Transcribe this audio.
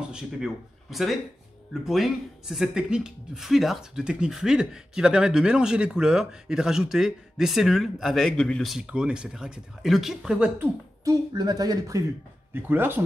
De chez Pébéo. Vous savez, le pouring, c'est cette technique de fluid art, de technique fluide, qui va permettre de mélanger les couleurs et de rajouter des cellules avec de l'huile de silicone, etc., etc. Et le kit prévoit tout. Tout le matériel est prévu. Les couleurs sont